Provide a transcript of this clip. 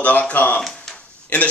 .com. In the